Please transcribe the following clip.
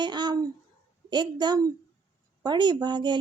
આમ એકદમ પડી ભાગેલી.